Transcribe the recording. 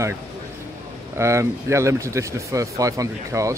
Yeah, limited edition of 500 cars.